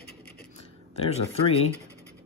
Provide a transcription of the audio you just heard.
There's a 3.